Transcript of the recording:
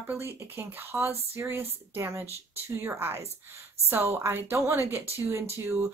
It can cause serious damage to your eyes. So I don't want to get too into